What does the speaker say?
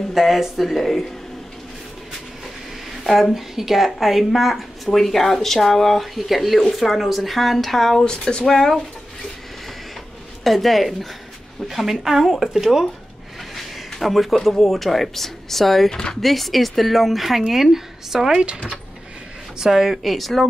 There's the loo. You get a mat for when you get out of the shower. You get little flannels and hand towels as well. And then we're coming out of the door and we've got the wardrobes. So this is the long hanging side. So it's long.